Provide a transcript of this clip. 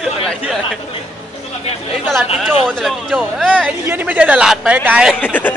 อะไรเหี้ย ไอ้ตลาดปิโจตลาดปิโจเอ้ยไอ้นี่เหี้ยนี่ไม่ใช่ตลาดไปไกล